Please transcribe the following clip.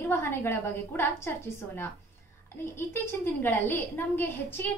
ನಿರ್ವಹಣೆಗಳ ಬಗ್ಗೆ ಕೂಡ ಚರ್ಚಿಸೋಣ. ಇತ್ತೀಚಿನ ದಿನಗಳಲ್ಲಿ ನಮಗೆ ಹೆಚ್ಚಿಗೆ.